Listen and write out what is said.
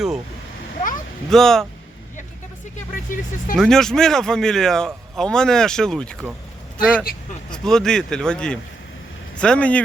Брат? Да. Як у тебе скільки братів і сестер? Ну в нього Шмига фамілія, а в мене Шелудько. Це сплодитель Вадим. Це мені.